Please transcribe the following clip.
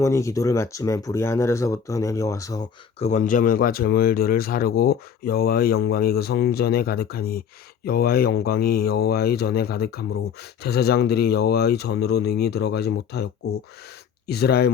솔로몬이 기도를 마치매 불이 하늘에서부터 내려와서 그 번제물과 제물들을 사르고 여호와의 영광이 그 성전에 가득하니 여호와의 영광이 여호와의 전에 가득하므로 제사장들이 여호와의 전으로 능히 들어가지 못하였고 이스라엘.